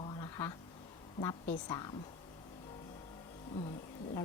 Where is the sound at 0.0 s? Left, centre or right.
Centre.